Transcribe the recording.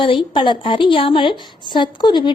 பலர் அறியாமல் சத்குருவிடம்.